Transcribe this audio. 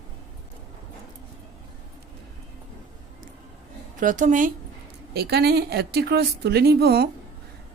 প্রথমে এখানে একটি ক্রস তুলে নিব।